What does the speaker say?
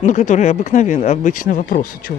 Ну, которые обыкновенно, обычно вопросы, что.